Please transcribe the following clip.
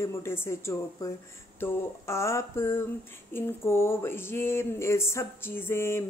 मोटे से चॉप। तो आप इनको ये सब चीज़ें।